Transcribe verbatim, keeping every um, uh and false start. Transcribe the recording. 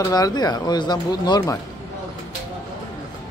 Verdi ya. O yüzden bu normal.